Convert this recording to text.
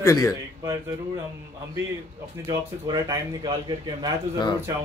के लिए। एक बार जरूर हम भी अपनी जॉब से थोड़ा टाइम निकाल करके मैं तो जरूर चाहूँ।